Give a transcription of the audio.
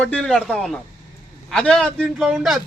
వడ్డీలు కడతా ఉన్నారు. అదే అద్దెంట్లో ఉండి.